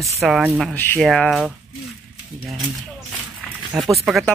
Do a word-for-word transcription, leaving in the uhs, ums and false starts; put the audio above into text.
Son, Marshall. Yan. Tapos pagkatapos